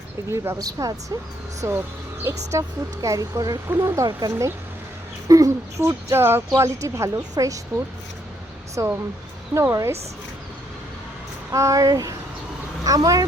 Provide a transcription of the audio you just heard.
এগুলির ব্যবস্থা আছে। So extra food carry করার কোনো দরকার নেই। ফুড কোয়ালিটি ভালো, fresh food, so no worries. আর আমার